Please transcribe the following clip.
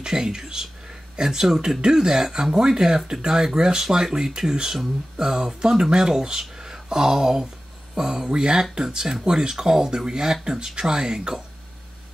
Changes. And so to do that, I'm going to have to digress slightly to some fundamentals of reactance and what is called the reactance triangle.